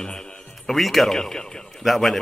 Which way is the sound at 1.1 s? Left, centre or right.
Centre.